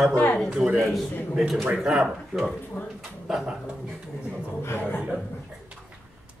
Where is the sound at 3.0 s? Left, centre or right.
Centre.